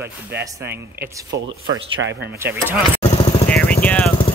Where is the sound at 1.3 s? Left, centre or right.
Right.